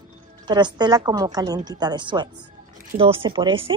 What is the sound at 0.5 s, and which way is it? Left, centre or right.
A woman's voice, centre.